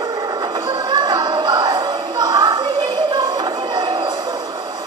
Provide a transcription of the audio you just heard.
खुद का कारोबार तो आखिरी के ही लोग कहने लगे मुझको।